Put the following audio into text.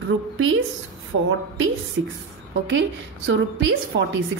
Rupees 46. Okay, so rupees 46.